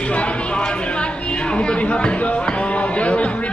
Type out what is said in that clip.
Anybody have a Delray burrito?